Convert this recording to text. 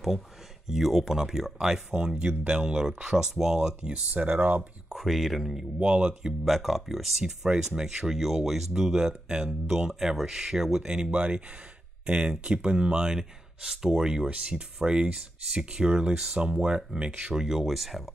You open up your iPhone, you download a Trust Wallet, you set it up, you create a new wallet, you back up your seed phrase. Make sure you always do that and don't ever share with anybody. And keep in mind, store your seed phrase securely somewhere. Make sure you always have